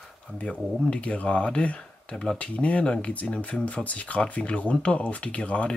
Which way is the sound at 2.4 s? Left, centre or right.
Left.